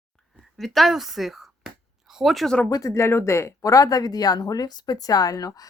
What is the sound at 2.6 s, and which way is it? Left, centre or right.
Speech, left.